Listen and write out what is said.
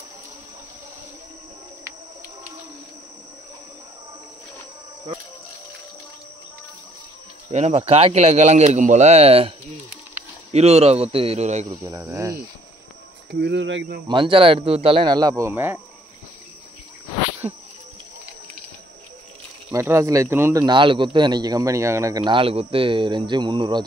ஏன்னாப்பா கால் kilo கிழங்கு இருக்கும் போல். 20 ரூபா கொத்து 20 ரூபாய்க்கு கொடுப்பீங்களா? அதை 20 ரூபாய்க்கு தான். மஞ்சளை எடுத்து விற்றாலே நல்லா போகுமே. மெட்ராஸில் இத்தினூண்டு 4 கொத்து அன்றைக்கி கம்பெனிக்காக எனக்கு 4 கொத்து ரெஞ்சு 300 ரூபா.